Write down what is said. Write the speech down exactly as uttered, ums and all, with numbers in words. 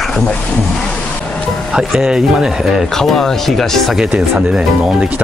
うまい。うん、はい、えー、今ね、えー、川東酒店さんでね飲んできた。